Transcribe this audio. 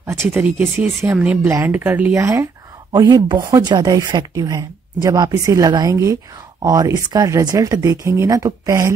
अच्छी तरीके से इसे हमने ब्लेंड कर लिया है और ये बहुत ज़्यादा इफेक्टिव है। जब आप इसे लगाएंगे और इसका रिजल्ट देखेंगे ना, तो